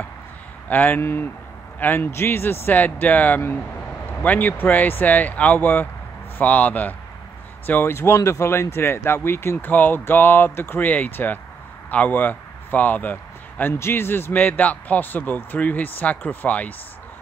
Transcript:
And Jesus said, when you pray, say, "Our Father." So it's wonderful, isn't it, that we can call God the Creator our Father. And Jesus made that possible through his sacrifice.